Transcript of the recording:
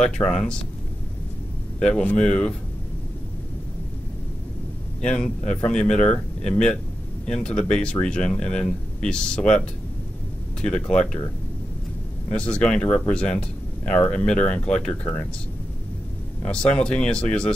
Electrons that will move in from the emitter, emit into the base region, and then be swept to the collector. And this is going to represent our emitter and collector currents. Now, simultaneously as this